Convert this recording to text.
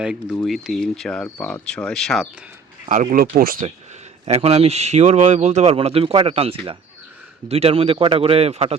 1 2 3 4 5 6 7, আরগুলো পড়ছে। এখন আমি শিওরভাবে বলতে পারবো না তুমি কয়টা টানছিলা, দুইটার মধ্যে কয়টা করে ফাটা।